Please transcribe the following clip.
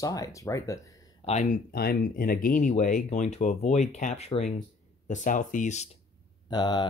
Sides, right? That I'm in a gamey way going to avoid capturing the southeast.